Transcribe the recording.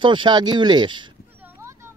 Biztonsági ülés.